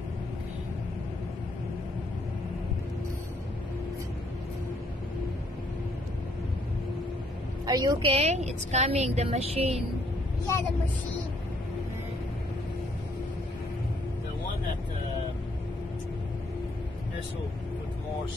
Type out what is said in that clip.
Are you okay? It's coming, the machine. Yeah, the machine. The one at Esso with more.